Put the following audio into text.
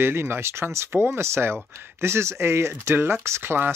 Really nice Transformer sale. This is a deluxe class.